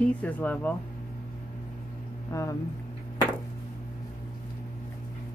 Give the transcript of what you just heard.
Pieces level.